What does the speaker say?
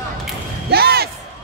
Yes!